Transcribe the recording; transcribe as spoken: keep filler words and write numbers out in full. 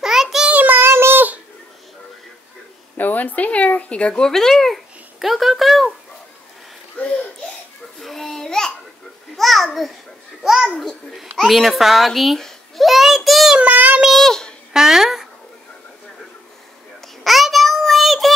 Mommy. No one's there. You gotta go over there. Go, go, go. Frog. Froggy. Being a froggy? Mommy. Huh? I don't want.